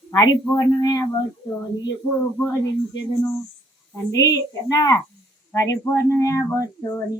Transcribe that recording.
పరిపూర్ణమే వస్తు నీకు బోధించెదను. తండ్రి కదా, పరిపూర్ణమే వస్తు.